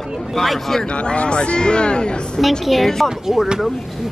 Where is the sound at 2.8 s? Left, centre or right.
Centre.